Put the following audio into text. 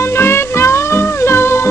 တွေနှောလို့။